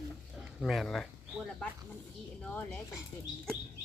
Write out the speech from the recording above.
แม่นเลย บัวระบัดมันอีดีอีล้อและจำเป็น